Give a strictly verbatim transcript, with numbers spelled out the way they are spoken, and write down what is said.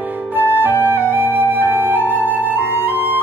(no speech)